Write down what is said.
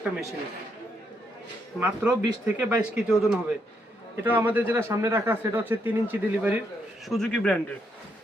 একটা মেশিন, মাত্র 20 থেকে 22 কেজি ওজন হবে। এটাও আমাদের যেটা সামনে রাখা সেটা হচ্ছে 3 ইঞ্চি ডেলিভারির সুজুকি ব্র্যান্ডের।